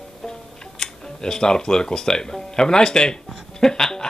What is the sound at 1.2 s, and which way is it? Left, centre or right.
Speech, left.